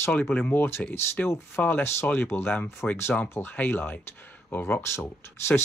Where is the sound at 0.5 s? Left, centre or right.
Left.